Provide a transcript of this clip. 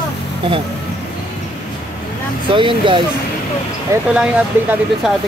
So yun guys, ito lang yung update natin dito sa ating